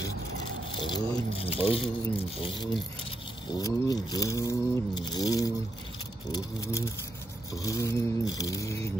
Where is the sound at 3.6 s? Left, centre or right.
Centre.